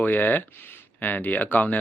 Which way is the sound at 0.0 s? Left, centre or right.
Left.